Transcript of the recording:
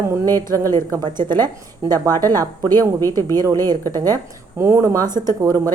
முன்னேற்றங்கள் இருக்கும் பட்சத்தில் இந்த பாட்டில் அப்படியே உங்கள் வீட்டு பீரோலே இருக்கட்டுங்க. 3 மாதத்துக்கு ஒரு முறை.